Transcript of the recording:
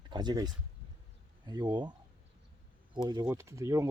가지가 있어요. 요거 이런.